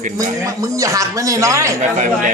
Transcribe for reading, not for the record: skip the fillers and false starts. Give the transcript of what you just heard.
มึงอย่าหักมันนี่น้อย ไวไฟมันแรง